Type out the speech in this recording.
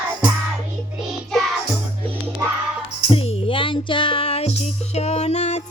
सावित्रीच्या बुद्धीला. स्त्रियांच्या शिक्षणाचा.